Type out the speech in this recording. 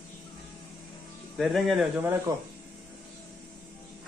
Nereden geliyorsun Cömert Eko?